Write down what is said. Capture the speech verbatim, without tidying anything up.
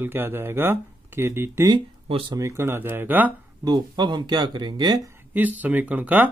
क्या आ जाएगा के डी टी और समीकरण आ जाएगा दो। अब हम क्या करेंगे, इस समीकरण का।